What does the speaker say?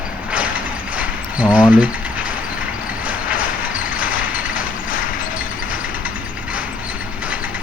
อ๋อ ลึก